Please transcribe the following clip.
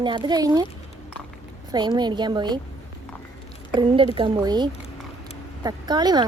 പിന്നെ അത് കഴിഞ്ഞ് ഫ്രെയിം മേടിക്കാൻ പോയി, പ്രിന്റ് എടുക്കാൻ പോയി, തക്കാളി.